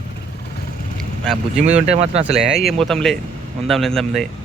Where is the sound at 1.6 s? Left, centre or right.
Right.